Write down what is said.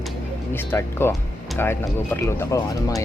In-start ko kahit nag-overload ako. Ano mga